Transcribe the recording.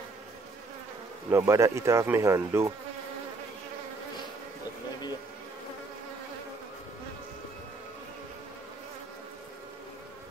No badda eat off me hand, do. That's maybe.